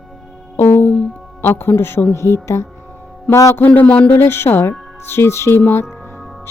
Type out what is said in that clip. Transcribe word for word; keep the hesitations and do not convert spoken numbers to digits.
ওম অখণ্ড সংহিতা বা অখণ্ড মণ্ডলেশ্বর শ্রী শ্রীমৎ।